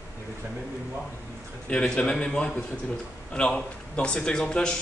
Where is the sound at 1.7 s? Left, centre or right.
Centre.